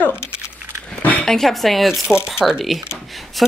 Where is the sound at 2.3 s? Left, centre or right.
Centre.